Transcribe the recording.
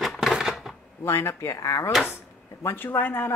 Line up your arrows. Once you line that